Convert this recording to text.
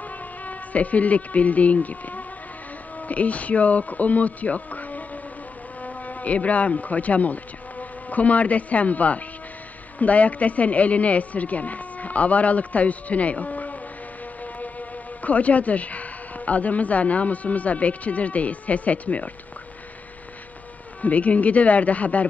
Sefillik bildiğin gibi. İş yok, umut yok. İbrahim kocam olacak. Kumar desem var. Dayak desen elini esirgemez. Avaralıkta üstüne yok. Kocadır. Adımıza namusumuza bekçidir diye ses etmiyorduk. Bir gün gidiverdi haber.